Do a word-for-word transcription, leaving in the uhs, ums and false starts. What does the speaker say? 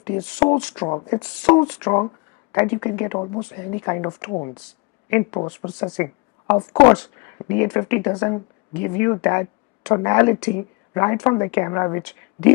Is so strong, it's so strong that you can get almost any kind of tones in post-processing. Of course, D eight fifty doesn't give you that tonality right from the camera which D